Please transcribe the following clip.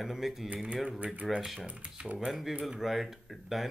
Dynamic linear regression. So when we will write